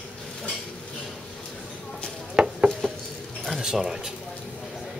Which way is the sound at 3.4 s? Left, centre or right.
Centre.